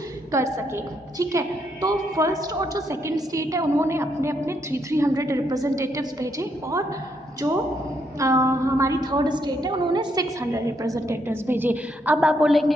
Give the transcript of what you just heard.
कर सके, ठीक है। तो फर्स्ट और जो सेकंड स्टेट है उन्होंने अपने अपने 300-300 रिप्रेजेंटेटिव्स भेजे और जो हमारी थर्ड स्टेट है उन्होंने 600 रिप्रेजेंटेटिव्स भेजे। अब आप बोलेंगे।